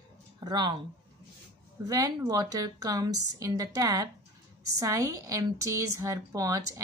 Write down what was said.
Wrong. When water comes in the tap, Sai empties her pot.